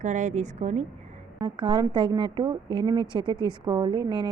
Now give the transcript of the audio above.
కడాయి తీసుకొని కారం తగినట్టు ఎండుమిర్చి అయితే తీసుకోవాలి. నేను.